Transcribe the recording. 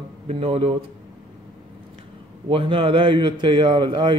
بال no load، وهنا لا يوجد تيار، ال I.